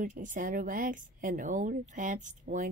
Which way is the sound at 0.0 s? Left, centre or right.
Right.